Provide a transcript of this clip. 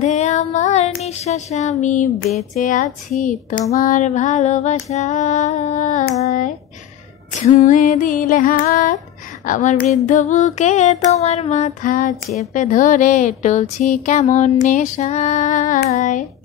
আমার নিঃশ্বাস, আমি বেঁচে আছি তোমার ভালোবাসায়। ছুঁয়ে দিলে হাত আমার বৃদ্ধ বুকে, তোমার মাথা চেপে ধরে টলছি কেমন নেশায়।